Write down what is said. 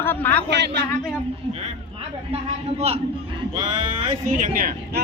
ครับหมาคนตาฮักไหมครับ หมาแบบตาฮักครับพ่อ ว้ายซื้ออย่างเนี่ย